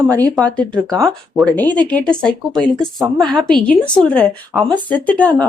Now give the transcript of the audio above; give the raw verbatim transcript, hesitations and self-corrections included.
மாதிரியே பாத்துட்டு இருக்கான். உடனே இதை கேட்ட சைக்கோ பையனுக்கு செம்ம ஹாப்பி. என்ன சொல்ற, அவன் செத்துட்டானா?